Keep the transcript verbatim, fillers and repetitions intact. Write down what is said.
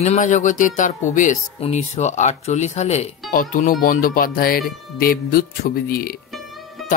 Cinema জগতে তার প্রবেশ উনিশশো আটচল্লিশ সালে অতনু বন্দ্যোপাধ্যায়ের দেবদূত ছবি দিয়ে।